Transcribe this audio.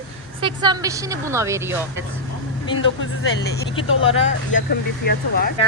85'ini buna veriyor. 1950, 2 dolara yakın bir fiyatı var.